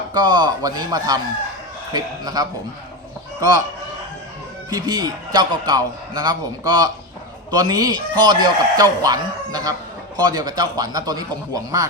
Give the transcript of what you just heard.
ก็วันนี้มาทำคลิปนะครับผม ก็ พี่ๆเจ้าเก่าๆนะครับผมก็ ตัวนี้พ่อเดียวกับเจ้าขวัญนะครับ พ่อเดียวกับเจ้าขวัญนะตัวนี้ผมห่วงมาก